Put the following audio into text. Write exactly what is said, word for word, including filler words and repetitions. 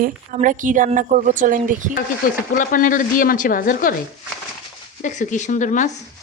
আমরা কি রান্না করব চলেন দেখি। কালকে কইছি পোলা পানেল দিয়ে মানুষে বাজার করে, দেখছো কি সুন্দর মাছ।